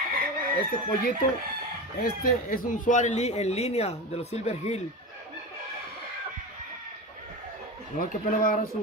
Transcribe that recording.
Este pollito, este es un Suárez en línea de los Silver Hill. No, que apenas va a agarrar su.